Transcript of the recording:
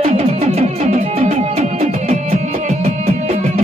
(no speech)